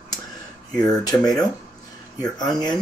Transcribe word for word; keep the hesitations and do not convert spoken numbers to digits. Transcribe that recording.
Your tomato, your onion.